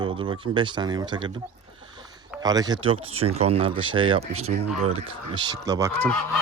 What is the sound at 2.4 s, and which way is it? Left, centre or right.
Speech, centre.